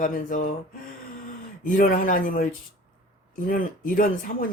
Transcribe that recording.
가면서 이런 하나님을 이런 사모님.